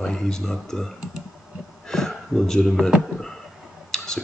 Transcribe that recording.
He's not the legitimate.